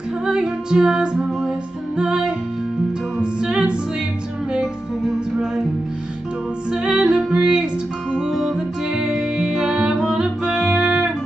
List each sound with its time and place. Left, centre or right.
0.3 s music: centre
4.6 s music: centre
6.7 s music: centre
7.3 s music: centre
8.3 s music: centre